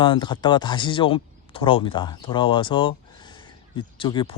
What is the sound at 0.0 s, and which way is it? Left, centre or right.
Speech, centre.